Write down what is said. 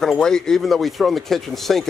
Away, even though we throw in the kitchen sink.